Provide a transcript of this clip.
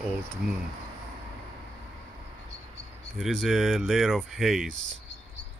Old moon. There is a layer of haze.